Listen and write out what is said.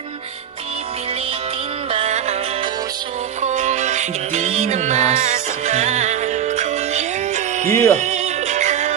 Pipilitin ba ang puso kong hindi na masaktan? Kung hindi Yeah. ikaw.